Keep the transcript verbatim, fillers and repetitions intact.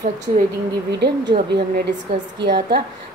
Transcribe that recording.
Fluctuating dividend जो अभी हमने डिस्कस किया था।